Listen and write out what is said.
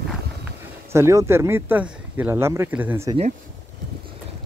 Salieron termitas y el alambre que les enseñé.